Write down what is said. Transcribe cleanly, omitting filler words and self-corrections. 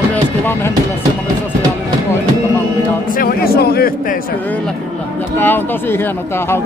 Myöskin vanhemmille semmoinen sosiaalinen toimintamalli. Se on iso yhteisö. Kyllä. Ja tämä on tosi hieno tämä.